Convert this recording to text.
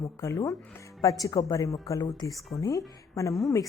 ముక్కలు, పచ్చి కొబ్బరి ముక్కలు తీసుకొని మనము.